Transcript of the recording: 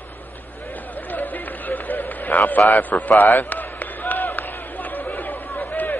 Now 5 for 5.